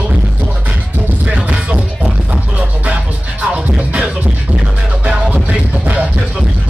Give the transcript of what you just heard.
It's gonna be smooth sailing. So on top of the rappers out of their misery. Get them in a battle and make them all history.